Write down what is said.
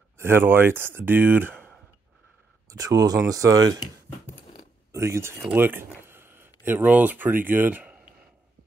The headlights, the dude, the tools on the side. You can take a look. It rolls pretty good.